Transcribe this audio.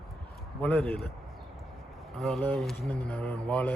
வளரையில். அதால் சின்ன சின்ன வாழை.